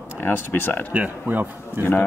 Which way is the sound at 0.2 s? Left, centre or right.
Left.